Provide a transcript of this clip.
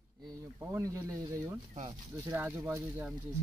हे पाहून गेले इथं येऊन. दुसऱ्या आजूबाजूचे आमचे.